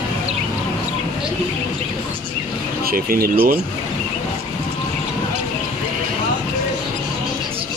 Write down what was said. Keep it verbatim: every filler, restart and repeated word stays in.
شايفين اللون؟